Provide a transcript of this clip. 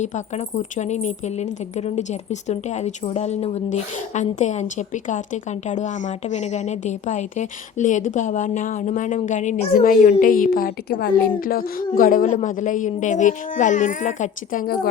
పక్కన కూర్చొని నీ పెళ్ళిని దగ్గరుండి జరిపిస్తుంటే అది చూడాలని ఉంది అంతే అని చెప్పి కార్తీక్ అంటాడు. ఆ మాట వినగానే దీప అయితే లేదు బావా, నా అనుమానం కానీ నిజమై ఉంటే ఈ పాటికి వాళ్ళ ఇంట్లో గొడవలు మొదలై ఉండేవి. వాళ్ళ ఇంట్లో ఖచ్చితంగా.